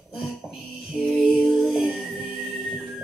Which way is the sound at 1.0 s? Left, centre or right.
Right.